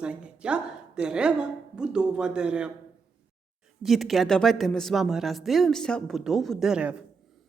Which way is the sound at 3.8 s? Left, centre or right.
Centre.